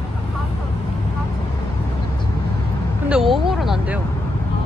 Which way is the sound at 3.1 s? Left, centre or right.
Centre.